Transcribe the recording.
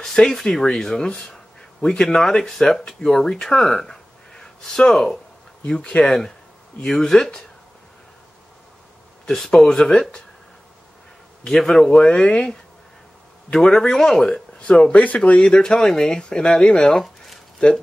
Safety reasons, we cannot accept your return. So you can use it, dispose of it, give it away, do whatever you want with it. So basically, they're telling me in that email that